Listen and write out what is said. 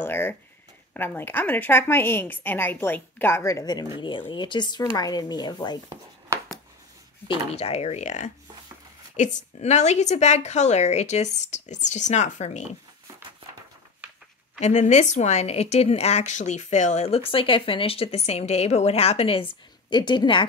But I'm like, I'm going to track my inks. And I like got rid of it immediately. It just reminded me of like baby diarrhea. It's not like it's a bad color. It's just not for me. And then this one, it didn't actually fill. It looks like I finished it the same day, but what happened is it didn't actually.